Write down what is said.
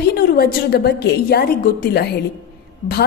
ಕೊಹಿನೂರು ವಜ್ರದ ಬಗ್ಗೆ ಯಾರಿಗ್ ಗೊತ್ತಿಲ್ಲ ಹೇಳಿ?